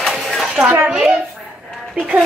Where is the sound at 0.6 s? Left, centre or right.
Right.